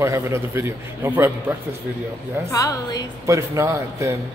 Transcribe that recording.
I have another video. I'll probably have a breakfast video, yes? Probably. But if not, then